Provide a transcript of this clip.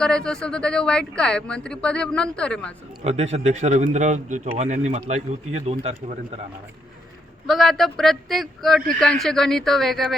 करायचं असेल तर त्याच्या वाईट काय? मंत्रिपद हे नंतर आहे माझं. प्रदेश अध्यक्ष रवींद्र चव्हाण यांनी म्हटलं, युती हे 2 तारखेपर्यंत राहणार आहे. बघा, आता प्रत्येक ठिकाणचे गणित वेगळे.